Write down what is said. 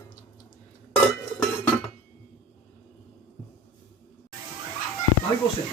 ভাবি বসেন।